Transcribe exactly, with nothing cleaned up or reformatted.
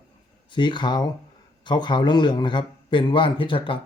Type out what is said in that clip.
สีขาวขาวขาวเหลืองๆนะครับ เป็นว่านเพชรกัด